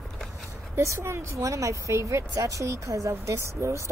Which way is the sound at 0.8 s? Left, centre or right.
Right.